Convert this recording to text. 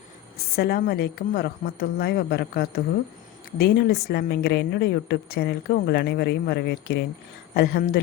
அஸ்ஸலாமு அலைக்கும் வரஹ்மத்துல்லாஹி வபரகாத்துஹு. தீனுல் இஸ்லாம் என்கிற என்னுடைய யூடியூப் சேனலுக்கு உங்கள் அனைவரையும் வரவேற்கிறேன். அல்ஹம்துலில்லாஹ்.